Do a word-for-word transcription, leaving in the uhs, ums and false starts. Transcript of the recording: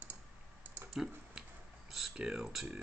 Scale to.